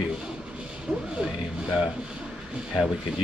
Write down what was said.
And how we could